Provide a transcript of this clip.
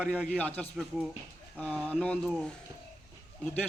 ಆಚರಿಸಬೇಕು ಅನ್ನೋ ಒಂದು ಉದ್ದೇಶ.